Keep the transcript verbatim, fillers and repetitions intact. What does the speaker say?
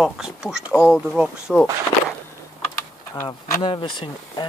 Rocks, pushed all the rocks up. I've never seen